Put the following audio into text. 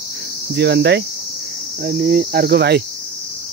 जीवन दाई अनि अर्को भाइ।